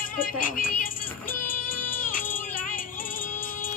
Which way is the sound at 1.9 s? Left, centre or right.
Left.